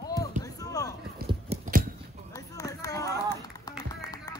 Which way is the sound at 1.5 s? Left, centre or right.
Centre.